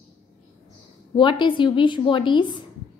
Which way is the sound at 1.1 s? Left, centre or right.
Centre.